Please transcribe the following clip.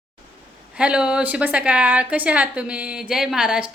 Hello, शुभ सकाळ. कसे आहात तुम्ही? जय महाराष्ट्र.